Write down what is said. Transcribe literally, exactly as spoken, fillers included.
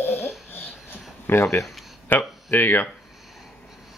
Let me help you. Oh, there you go.